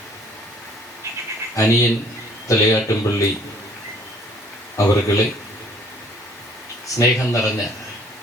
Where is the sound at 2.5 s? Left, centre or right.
Left.